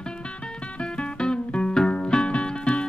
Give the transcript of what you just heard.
(no speech)